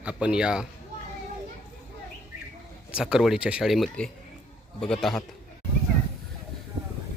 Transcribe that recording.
आपण या चाकरवाडीच्या शाळेमध्ये बघत आहात.